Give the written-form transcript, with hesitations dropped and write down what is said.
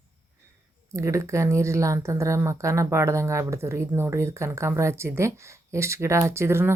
ಗಿಡಕ್ಕೆ ನೀರಿಲ್ಲ ಅಂತಂದ್ರೆ ಮಕಾನ ಬಾಡ್ದಂಗೆ ಆಗ್ಬಿಡ್ತೀವಿ ರೀ. ಇದು ನೋಡಿರಿ, ಇದು ಕನಕಾಂಬ್ರ ಹಚ್ಚಿದ್ದೆ. ಎಷ್ಟು ಗಿಡ ಹಚ್ಚಿದ್ರೂ.